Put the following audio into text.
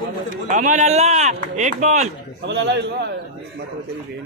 अमन अल्लाह, एक बॉल.